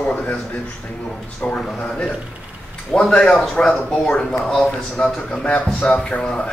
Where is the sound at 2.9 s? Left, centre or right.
Centre.